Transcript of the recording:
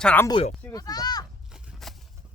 잘 안 보여. 찍겠습니다.